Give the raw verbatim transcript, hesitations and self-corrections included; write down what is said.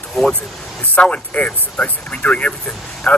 Towards him is so intense that they seem to be doing everything out.